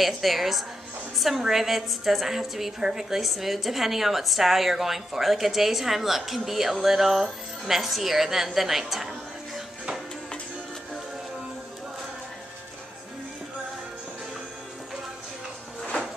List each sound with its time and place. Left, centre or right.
0.0 s a woman's voice: centre
1.1 s a sound: centre
1.4 s a woman's voice: centre